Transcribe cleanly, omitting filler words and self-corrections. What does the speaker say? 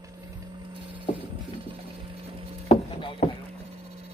Nó cho vô luôn.